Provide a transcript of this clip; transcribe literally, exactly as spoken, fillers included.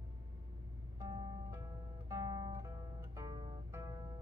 (no speech)